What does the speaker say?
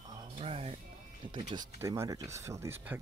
All right. I think they might have just filled these peg.